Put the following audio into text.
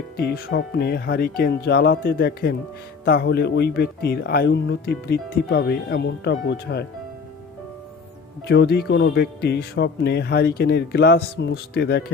ব্যক্তি স্বপ্নে হারিকেন জ্বালাতে দেখেন, তাহলে ওই ব্যক্তির আয়ুন্নতি বৃদ্ধি পাবে এমনটা বোঝায়। যদি কোনো ব্যক্তি স্বপ্নে হারিকেনের গ্লাস মুছতে দেখেন।